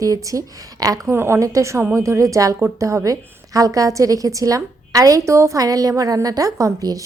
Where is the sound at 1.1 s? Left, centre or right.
Right.